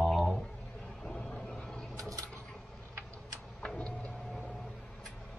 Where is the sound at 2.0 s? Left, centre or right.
Right.